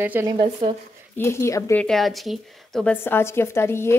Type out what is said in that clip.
चलें, बस यही अपडेट है आज की। तो बस आज की अफ्तारी ये।